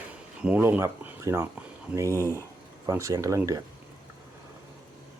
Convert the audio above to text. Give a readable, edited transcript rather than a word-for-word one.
หมูลงครับพี่น้องนี่ฟังเสียงกำลังเดือด